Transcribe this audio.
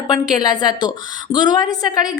अर्पण केला जातो. गुरुवारी सकाळी.